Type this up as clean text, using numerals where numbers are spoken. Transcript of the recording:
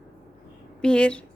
1.